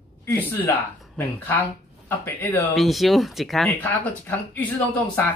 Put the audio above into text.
浴室啦，两空，啊，别彼个冰箱一空，下跤阁一空，浴室拢总三。